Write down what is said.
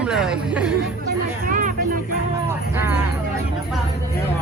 เลย ไปหน่อยจ้าไปหน่อยจ้า อ่า